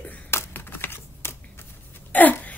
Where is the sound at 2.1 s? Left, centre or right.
Left.